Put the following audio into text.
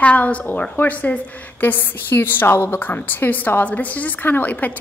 Cows or horses, this huge stall will become two stalls, but this is just kind of what we put